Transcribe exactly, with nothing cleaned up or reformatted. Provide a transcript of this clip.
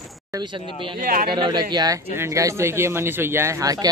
अभी संदीप भैया ने बर्गर ऑर्डर किया है। एंड गाइस देखिए मनीष भैया है। हाँ।